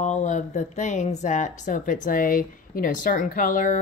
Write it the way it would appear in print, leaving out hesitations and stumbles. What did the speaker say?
All of the things that, so if it's a, you know, certain color.